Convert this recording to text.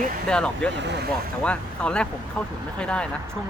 Dialogue เยอะอย่างที่ผมบอก แต่ว่าตอนแรกผมเข้าถึงไม่ค่อยได้นะช่วง